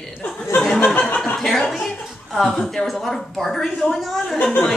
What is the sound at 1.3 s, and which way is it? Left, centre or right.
Speech, centre.